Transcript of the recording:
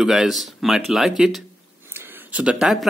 You guys might like it. So the typewriter.